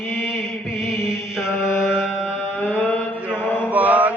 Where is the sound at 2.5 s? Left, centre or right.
Left.